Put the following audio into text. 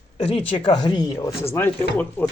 Річ, яка гріє. Оце, знаєте, от.